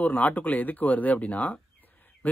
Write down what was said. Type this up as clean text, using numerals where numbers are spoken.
ஒரு நாட்டுக்குள்ளே எதுக்கு வருது அப்படின்னா,